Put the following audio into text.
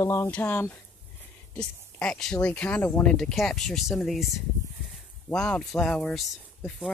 A long time. Just actually kind of wanted to capture some of these wildflowers before.